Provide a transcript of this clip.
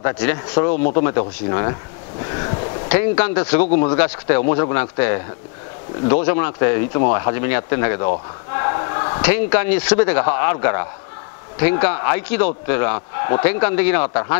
形ね、それを求めてほしいのね。転換ってすごく難しくて面白くなくてどうしようもなくて、いつも初めにやってんだけど、転換に全てがあるから。転換、合気道っていうのはもう転換できなかったら半